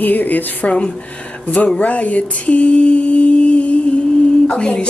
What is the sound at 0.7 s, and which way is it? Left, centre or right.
Speech, left.